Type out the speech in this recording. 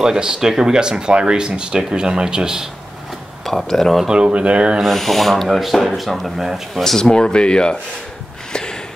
Like a sticker. We got some Fly Racing stickers. I might just pop that on. Put over there and then put one on the other side or something to match. But this is more of a